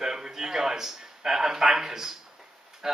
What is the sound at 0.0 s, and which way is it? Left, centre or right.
A man's voice, centre.